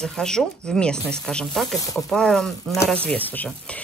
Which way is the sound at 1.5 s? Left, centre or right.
Centre.